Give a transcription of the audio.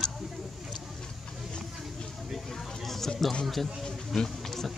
Sật đồ không chân. Sật.